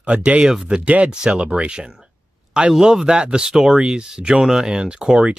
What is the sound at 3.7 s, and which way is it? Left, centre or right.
Speech, right.